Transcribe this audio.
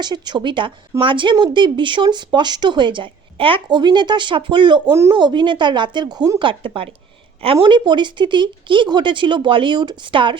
ছবিটা মাঝে মধ্যেই ভীষণ স্পষ্ট হয়ে যায়। এক অভিনেতার সাফল্য অন্য অভিনেতার রাতের ঘুম কাটতে পারে। এমনই পরিস্থিতি কি ঘটেছিল বলিউড স্টার।